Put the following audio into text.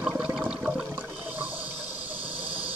(no speech)